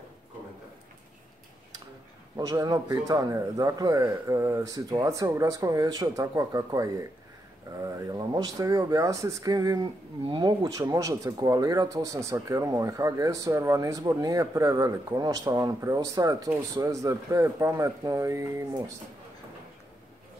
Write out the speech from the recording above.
Komentar. Može jedno pitanje. Dakle, situacija u gradskom vijeću je takva kakva je. Jel nam možete vi objasniti s kim vi moguće možete koalirati osim sa Kerumovim HGS-om, jer vam izbor nije prevelik. Ono što vam preostaje to su SDP, Pametno i Most.